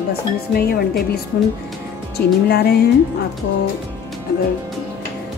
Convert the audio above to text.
बस हम इसमें ये 1 टेबल स्पून चीनी मिला रहे हैं। आपको अगर